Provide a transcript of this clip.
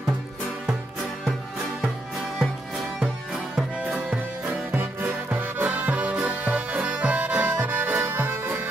(no speech)